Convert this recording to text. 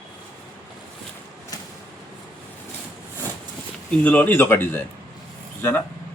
ఇందులోని ఇదొక డిజైన్ చూసారా.